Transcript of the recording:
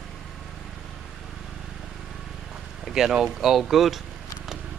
Again, all good.